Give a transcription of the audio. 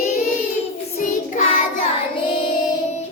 শিখা জলে।